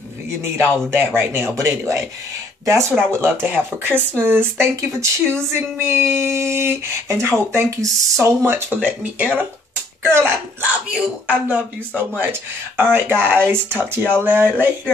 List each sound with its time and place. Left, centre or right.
0.4 s speech: right
3.9 s speech: centre
4.3 s speech: right
8.7 s speech: centre
10.0 s speech: right
10.6 s speech: centre